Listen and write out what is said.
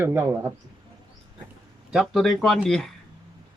ย่องๆเหรอครับ จับตัวใดก้อนดี